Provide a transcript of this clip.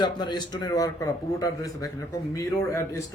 আপনার স্টোনের ওয়ার্ক করা পুরোটা ড্রেসে দেখেন এরকম মিরর অ্যান্ড।